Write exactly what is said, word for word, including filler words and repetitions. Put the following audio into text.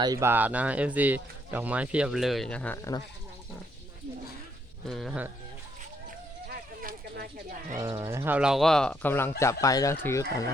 บาตรนะฮะ FC ดอกไม้เพียบเลยนะฮะเนาะ อืมนะฮะ เออนะครับเราก็กำลังจะไปแล้วถือกันนะ